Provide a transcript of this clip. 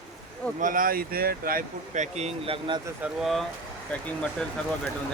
तुम्हाला इथे dry fruit packing, लग्नाचं सर्व पॅकिंग मटेरियल सर्व भेटून जाईल.